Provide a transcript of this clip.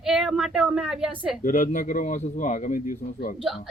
એ માટે અમે આવ્યા છે. જો રદ ન કરવામાં આવશે, શું આગામી દિવસોમાં શું? જો.